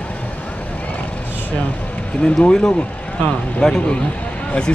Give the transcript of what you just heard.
अच्छा। कितने, दो ही लोग? हाँ, बैठो कोई नहीं। ऐसी।